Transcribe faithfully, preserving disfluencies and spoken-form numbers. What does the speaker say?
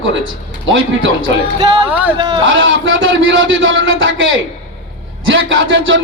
করেছি মৈপীঠ অঞ্চলে। আরে আপনাদের বিরোধী দলনেতাকে যে কাজের জন্য।